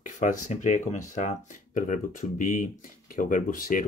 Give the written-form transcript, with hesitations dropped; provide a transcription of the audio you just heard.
O que faz sempre é começar pelo verbo to be, que é o verbo ser.